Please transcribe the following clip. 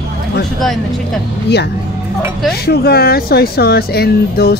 Put sugar in the chicken. Yeah. Okay. Sugar, soy sauce, and those.